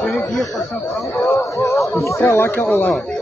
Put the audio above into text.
Tem que ir pra lá, que é lá, ó.